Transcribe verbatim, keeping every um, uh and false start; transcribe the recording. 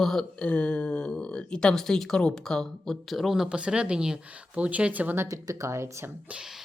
Е, і там стоїть коробка, от ровно посередині, виходить, вона підпікається.